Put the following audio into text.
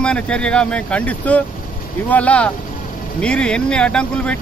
చర్యగా మేము ఖండిస్తూ ఇవాళ మీరు ఎన్ని అడ్డంకులు పెట్టి.